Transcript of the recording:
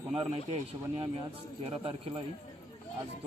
होणार नाही. त्या हिशोबाने आम्ही आज 13 तारखेलाही आज.